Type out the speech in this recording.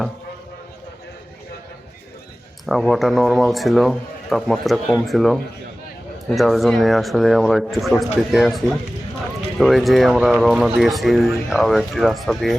আবহাওয়াটা নর্মাল ছিল, তাপমাত্রা কম ছিল, যার জন্য আসলে আমরা একটু স্বস্তিতে আছি। তো এই যে আমরা রওনা দিয়েছি আরও একটি রাস্তা দিয়ে।